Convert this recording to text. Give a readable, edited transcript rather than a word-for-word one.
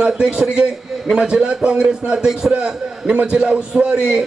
ಅಧ್ಯಕ್ಷರಿಗೆ, ನಿಮ್ಮ ಜಿಲ್ಲಾ ಕಾಂಗ್ರೆಸ್ನ ಅಧ್ಯಕ್ಷರ, ನಿಮ್ಮ ಜಿಲ್ಲಾ ಉಸ್ತುವಾರಿ.